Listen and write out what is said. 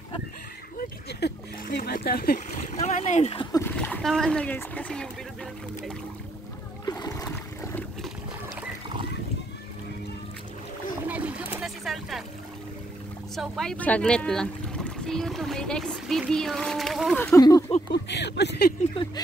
Bakit? Diba, tama na yun. Tama na guys, kasi yung bilbil ko guys. Nabidyo ko na si Saltan. So bye-bye na. Saglit lang. See you to my next video.